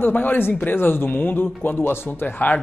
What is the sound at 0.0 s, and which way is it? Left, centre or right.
Speech, left.